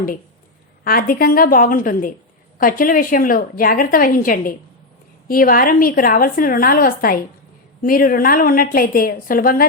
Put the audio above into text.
ఆర్థికంగా బాగుంటుంది. ఖర్చుల విషయంలో జాగ్రత్త వహించండి. ఈ వారం మీకు రావాల్సిన రుణాలు వస్తాయి. మీరు రుణాలు ఉన్నట్లయితే సులభంగా.